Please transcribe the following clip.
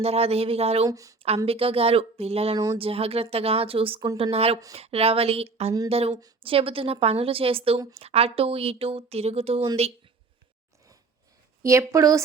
వసుంధరాదేవి గారు, అంబిక గారు పిల్లలను జాగ్రత్తగా చూసుకుంటున్నారు. రవలి అందరూ చెబుతున్న పనులు చేస్తూ అటూ ఇటూ తిరుగుతూ ఉంది. ఎప్పుడు.